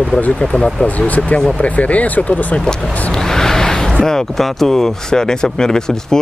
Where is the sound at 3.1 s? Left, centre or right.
Centre.